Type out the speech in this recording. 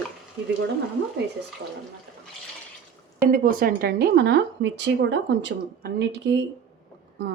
ఇది కూడా మనము వేసేసుకోవాలన్నమాట. ఎందుకు పోసా అంటే మన మిర్చి కూడా కొంచెం అన్నిటికీ.